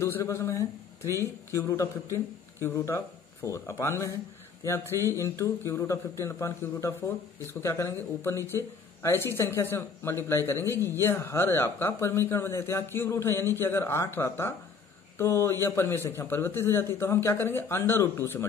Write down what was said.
दूसरे प्रश्न में है 3 cube root of 15 cube root of 4 अपान में है, तो यहाँ 3 into cube root of 15 upon cube root of 4, इसको क्या करेंगे, ऊपर नीचे ऐसी संख्या से मल्टीप्लाई करेंगे कि यह हर आपका परिमेयकरण बन जाए। तो यहाँ क्यूब रूट है, यानी कि अगर 8 रहता तो यह परिमेय संख्या परिवर्तित हो जाती। तो हम क्या करेंगे, अंडर रूट 2 से।